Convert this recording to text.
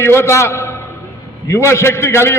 యువత యువశక్తి కలిగి.